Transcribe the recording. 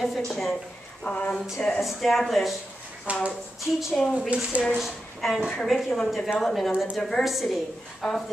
Significant to establish teaching, research, and curriculum development on the diversity of the